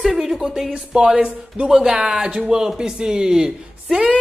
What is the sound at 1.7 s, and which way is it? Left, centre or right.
Speech, centre.